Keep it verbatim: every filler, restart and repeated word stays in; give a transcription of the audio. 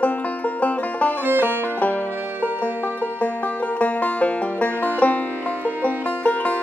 (no speech)